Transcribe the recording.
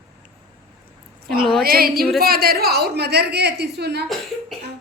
ನಿಮ್ಮ ಫಾದರು ಅವ್ರ ಮದರ್ಗೆ ತಿನ್ಸುನ.